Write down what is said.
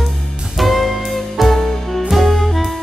(no speech)